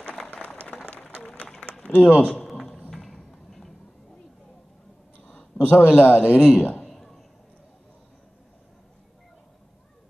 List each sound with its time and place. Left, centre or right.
0.3 s applause: left
1.2 s a sound: left
1.9 s speech: right
2.9 s clip-clop: centre
5.7 s a man's voice: left
6.2 s speech: centre
6.9 s a sound: centre